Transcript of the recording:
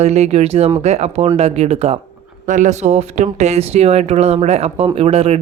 അതിലേക്ക് ഒഴിച്ച് നമുക്ക് അപ്പം ഉണ്ടാക്കിയെടുക്കാം. നല്ല സോഫ്റ്റും ടേസ്റ്റിയുമായിട്ടുള്ള നമ്മുടെ അപ്പം ഇവിടെ റെഡി.